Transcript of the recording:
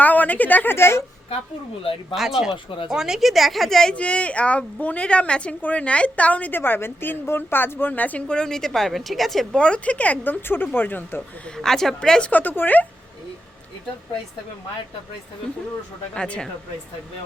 অনেকে দেখা যায় কাপড়গুলো বাংলা ওয়াশ করা যাবে। অনেকে দেখা যায় যে বোনেরা ম্যাচিং করে নেয়, তাও নিতে পারবেন। 3 বোন 5 বোন ম্যাচিং করেও নিতে পারবেন, ঠিক আছে? বড় থেকে একদম ছোট পর্যন্ত। আচ্ছা, প্রাইস কত করে? এটার প্রাইস থাকবে, মায়েরটা প্রাইস থাকবে 1500 টাকা, মেয়েরটার প্রাইস থাকবে।